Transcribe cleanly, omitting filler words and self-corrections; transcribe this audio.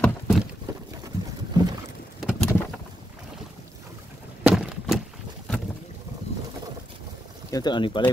Ito, ano pala.